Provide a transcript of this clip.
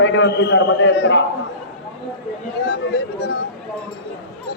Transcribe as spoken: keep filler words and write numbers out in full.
బయట పంపిస్తారు మధ్య.